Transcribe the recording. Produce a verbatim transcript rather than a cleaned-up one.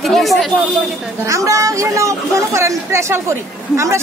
আমরা মনে করেন প্রেশার করি আমরা।